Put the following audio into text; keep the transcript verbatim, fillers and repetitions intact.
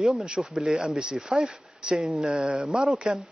اليوم نشوف باللي ام بي سي خمسة c'est une marocaine.